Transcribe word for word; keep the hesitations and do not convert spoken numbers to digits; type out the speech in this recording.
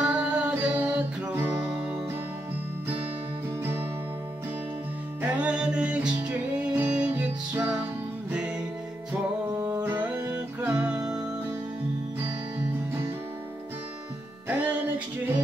The cross and exchange it someday for a crown, and exchange.